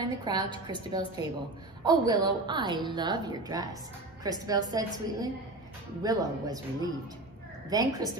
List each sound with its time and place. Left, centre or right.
0.0 s a woman's voice: centre